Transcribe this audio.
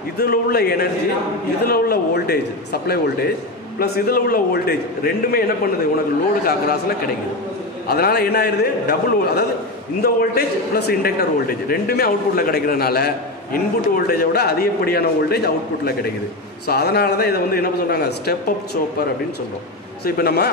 இதில் உள்ள எனர்ஜி, இதில் உள்ள voltage, supply voltage plus இதில் உள்ள வோல்டேஜ் ரெண்டுமே என்ன பண்ணுது? உனக்கு லோடுக்கு அக்ராஸில் கிடைக்குது. அதனால் என்ன ஆயிருது? டபுள், அதாவது இந்த voltage plus inductor voltage ரெண்டுமே அவுட்புட்டில் கிடைக்கிறதுனால இன்புட் வோல்டேஜை விட அதிகப்படியான வோல்டேஜ் அவுட்புட்டில் கிடைக்குது. ஸோ அதனால தான் இதை வந்து என்ன சொல்கிறாங்க? ஸ்டெப் அப் சோப்பர் அப்படின்னு சொல்கிறோம். ஸோ இப்போ நம்ம